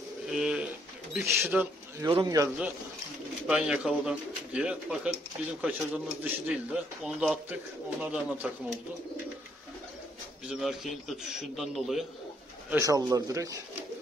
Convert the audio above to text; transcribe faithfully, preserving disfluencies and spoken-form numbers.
Ee, bir kişiden yorum geldi. Ben yakaladım diye. Fakat bizim kaçırdığımız dişi değildi. Onu da attık. Onlar da hemen takım oldu. Bizim erkeğin ötüşünden dolayı eş aldılar direkt.